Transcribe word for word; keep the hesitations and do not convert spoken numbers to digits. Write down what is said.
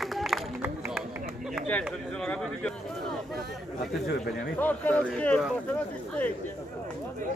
Attenzione Beniamino. Tocca lo schermo, se no si spegne.